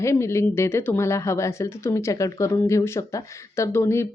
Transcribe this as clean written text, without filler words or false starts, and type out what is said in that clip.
मी link देते, तुम्हाला हवं असेल तर तुम्ही चेकआउट करून घेऊ शकता. तर दोन्ही.